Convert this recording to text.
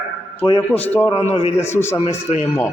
по яку сторону від Ісуса ми стоїмо.